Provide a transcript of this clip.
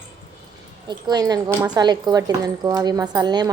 ఎక్కువైందనుకో, మసాలా ఎక్కువ పట్టిందనుకో, అవి మసాలానే.